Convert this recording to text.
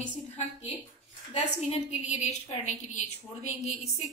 इसे ढक के 10 मिनट के लिए रेस्ट करने के लिए छोड़ देंगे। इससे।